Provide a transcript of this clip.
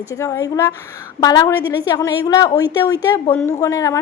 তো এইগুলা বালা করে দিলেছি। এখন এইগুলা হইতে হইতে বন্ধুগণের আমার।